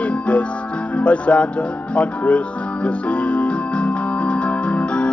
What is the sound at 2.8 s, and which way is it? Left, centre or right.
Keyboard, left.